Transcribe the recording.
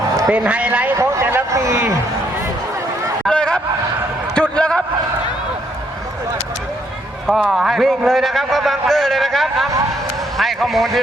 เป็นไฮไลท์ของแต่ละปี เลยครับ จุดแล้วครับ ก็ให้ วิ่งเลยนะครับก็บังเกอร์เลยนะครับ ให้ข้อมูลที่